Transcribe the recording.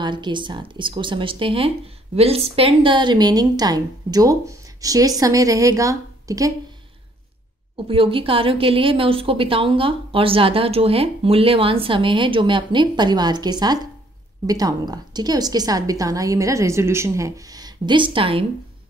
के साथ। इसको समझते हैं। Will spend the remaining time, जो शेष समय रहेगा, ठीक है, उपयोगी कार्यों के लिए मैं उसको बिताऊंगा और ज़्यादा जो है मूल्यवान समय है जो मैं अपने परिवार के साथ बिताऊंगा, ठीक है, उसके साथ बिताना, ये मेरा रेजोल्यूशन है। This time.